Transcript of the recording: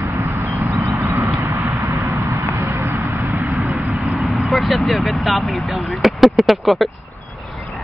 Of course, you have to do a good stop when you're filming her. Of course.